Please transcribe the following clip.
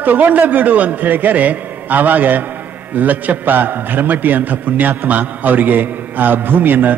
ತಗೊಂಡ ಬಿಡು ಅಂತ ಹೇಳಿಕೆರೆ. ಆವಾಗ ಲಚ್ಚಪ್ಪ ಧರ್ಮಟಿ ಅಂತ ಪುಣ್ಯಾತ್ಮ ಅವರಿಗೆ ಆ ಭೂಮಿಯನ್ನ.